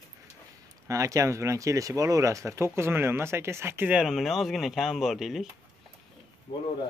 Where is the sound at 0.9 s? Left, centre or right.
Right.